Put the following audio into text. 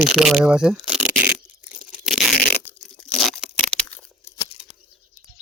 કેવા એવા છે.